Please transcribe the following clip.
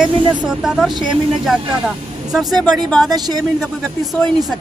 6 महीने सोता था और 6 महीने जागता था। सबसे बड़ी बात है, 6 महीने तक कोई व्यक्ति सो ही नहीं सकता।